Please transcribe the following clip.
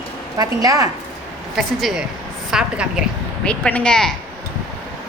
பார்த்தீங்களா? பிசைஞ்சு சாப்பிட்டு காமிக்கிறேன். வெயிட் பண்ணுங்கள்.